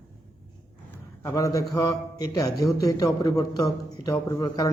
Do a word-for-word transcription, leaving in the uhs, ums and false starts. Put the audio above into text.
আবার দেখো, এটা যেহেতু এটা অপরিবর্তক, এটা অপরিবর্তক, কারণ।